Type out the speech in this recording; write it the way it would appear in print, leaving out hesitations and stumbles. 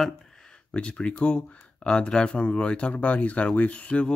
Which is pretty cool. The diaphragm we've already talked about. He's got a waist swivel.